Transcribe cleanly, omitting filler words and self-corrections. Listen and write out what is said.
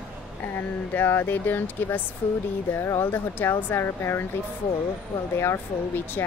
And they don't give us food either. All the hotels are apparently full. Well, they are full, we checked.